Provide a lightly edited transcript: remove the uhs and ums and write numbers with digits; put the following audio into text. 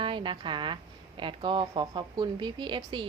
นะคะ แอดก็ขอขอบคุณพี่ๆ FC